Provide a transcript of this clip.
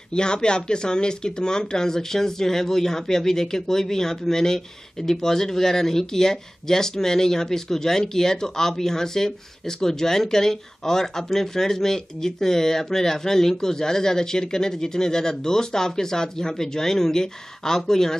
यहाँ पे आपके सामने इसकी तमाम ट्रांजैक्शंस जो हैं वो यहाँ पे अभी देखें, कोई भी यहाँ पे मैंने डिपॉजिट वगैरह नहीं किया है, जस्ट मैंने यहाँ पे इसको ज्वाइन किया है। तो आप यहाँ से इसको ज्वाइन करें और अपने फ्रेंड्स में जितने अपने रेफरल लिंक को ज़्यादा से ज़्यादा शेयर करें, तो जितने ज़्यादा दोस्त आपके साथ यहाँ पे ज्वाइन होंगे आपको यहाँ।